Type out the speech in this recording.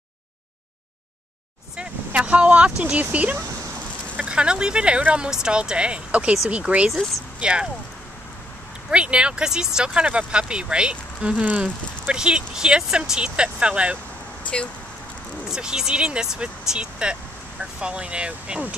Now, how often do you feed him? I kind of leave it out almost all day. Okay, so he grazes? Yeah. Right now, because he's still kind of a puppy, right? Mm-hmm. But he has some teeth that fell out. Two. So he's eating this with teeth that are falling out. And